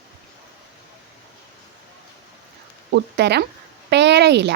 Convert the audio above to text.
ഉത്തരം പേരയില.